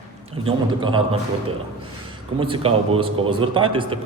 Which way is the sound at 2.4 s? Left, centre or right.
Centre.